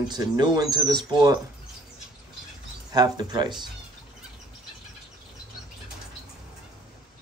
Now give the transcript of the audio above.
To new into the sport, half the price.